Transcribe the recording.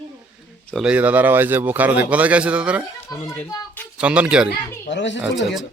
চলো, এই যে দাদারাও আছে বোকারো থেকে। কোথায় গেছে দাদারা? চন্দনকিয়ারি। আচ্ছা আচ্ছা।